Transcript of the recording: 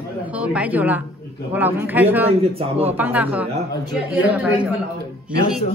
喝白酒了，我老公开车，我帮他喝这个白酒。嘿嘿。